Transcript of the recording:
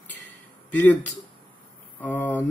Перед